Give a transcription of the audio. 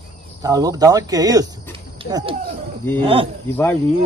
Tá louco? Da onde que é isso? De Varginha.